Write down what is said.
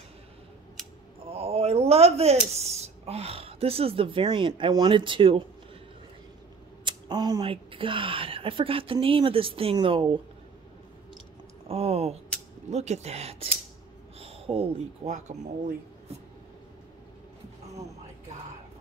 Oh, I love this. Oh, this is the variant I wanted to. Oh my God. I forgot the name of this thing though. Oh, look at that. Holy guacamole. Oh my God.